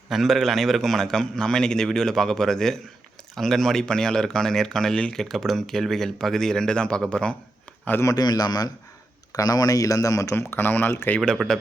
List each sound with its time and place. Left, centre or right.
0.1 s a man's voice: centre
8.0 s a man's voice: left
10.3 s a man's voice: left
11.4 s a man's voice: centre